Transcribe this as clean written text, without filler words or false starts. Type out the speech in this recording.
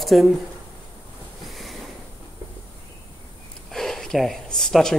Often, okay, stuttering.